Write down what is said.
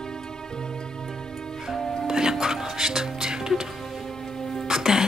Böyle kurmamıştım düğününü. Bu denli.